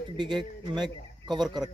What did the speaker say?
बीघे में कवर कर।